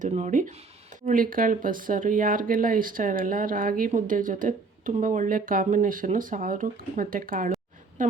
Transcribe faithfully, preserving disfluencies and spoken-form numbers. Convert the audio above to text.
ನೋಡಿ, ಹುರುಳಿಕಾಳು ಬಸ್ಸಾರು ಯಾರಿಗೆಲ್ಲ ಇಷ್ಟ ಇರಲ್ಲ, ರಾಗಿ ಮುದ್ದೆ ಜೊತೆ ತುಂಬ ಒಳ್ಳೆ ಕಾಂಬಿನೇಷನ್ನು ಸಾರು ಮತ್ತು ಕಾಳು. ನಮ್ಮ.